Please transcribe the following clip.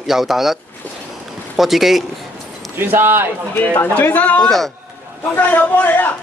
又彈甩，波子機。轉晒，轉身。通場。中間有波你啊！